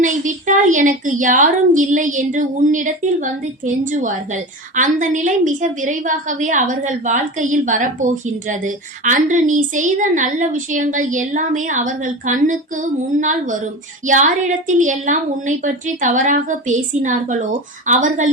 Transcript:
விட்டால் எனக்கு யாரும் இல்லை என்று உன்னிடத்தில் வந்து கெஞ்சுவார்கள். அந்த நிலை மிக விரைவாகவே அவர்கள் வாழ்க்கையில் வரப்போகின்றது. அன்று நீ செய்த நல்ல விஷயங்கள் எல்லாமே அவர்கள் கண்ணுக்கு முன்னால் வரும். யாரிடத்தில் எல்லாம் உன்னை பற்றி தவறாக பேசினார்களோ அவர்கள்.